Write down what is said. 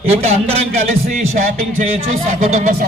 ఇక అందరం కలిసి షాపింగ్ చేయొచ్చు సకుటుంబ.